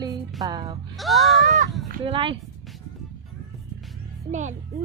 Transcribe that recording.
หรือเปล่า คืออะไร แดด